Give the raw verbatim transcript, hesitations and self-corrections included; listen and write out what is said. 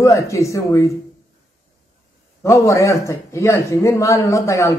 U adkaysan weyde, la wareertay ciyaalkii nin maalin la dagaal.